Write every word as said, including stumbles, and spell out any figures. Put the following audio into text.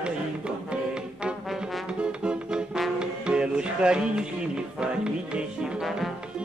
Encontrei. Pelos carinhos que me faz, me deixe lá.